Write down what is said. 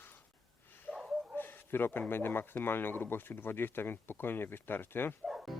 Styropian będzie maksymalną grubością 20, więc spokojnie wystarczy.